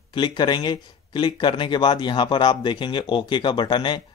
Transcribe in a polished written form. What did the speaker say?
Click करेंगे। Click करने के बाद यहाँ पर आप देखेंगे ओके का बटन है।